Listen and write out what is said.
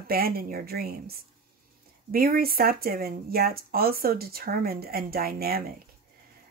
Abandon your dreams. Be receptive and yet also determined and dynamic.